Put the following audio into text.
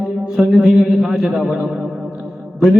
സന്നിധിയിൽ ഹാജരാവണം. ബലി.